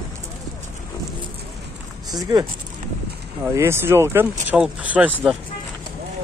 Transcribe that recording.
Сизги? Ээси жок экен, чалып сурайсыздар.